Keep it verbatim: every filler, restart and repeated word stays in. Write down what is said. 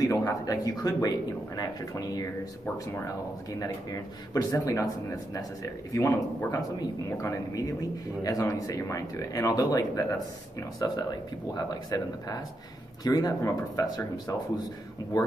Don't have to, like, you could wait, you know, an extra twenty years, work somewhere else, gain that experience, but it's definitely not something that's necessary. If you want to work on something, you can work on it immediately, Right. as long as you set your mind to it. And although like that, that's, you know, stuff that like people have like said in the past, hearing that from a professor himself who's worked